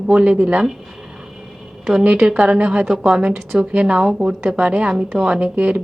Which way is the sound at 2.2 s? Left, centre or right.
Centre.